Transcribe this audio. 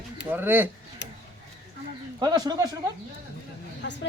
কর রে। কর, কর, শুরু কর, শুরু কর।